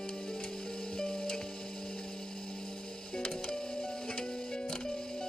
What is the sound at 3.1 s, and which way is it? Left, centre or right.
Music, left.